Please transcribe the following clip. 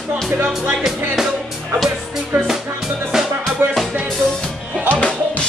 Spark it up like a candle. I wear sneakers sometimes in the summer. I wear sandals. On the holy.